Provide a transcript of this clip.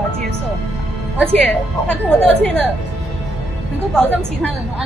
接受，而且他跟我道歉了，能够保障其他人的安。